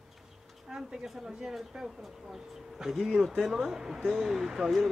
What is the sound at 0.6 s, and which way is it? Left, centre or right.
Speech, centre.